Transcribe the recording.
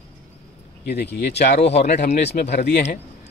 ये देखिए, ये चारों हॉर्नेट हमने इसमें भर दिए हैं।